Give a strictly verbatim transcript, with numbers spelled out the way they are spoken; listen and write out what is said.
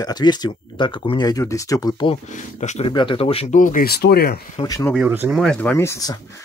Отверстий, так как у меня идет здесь теплый пол. Так что, ребята, это очень долгая история. Очень много я уже занимаюсь, два месяца.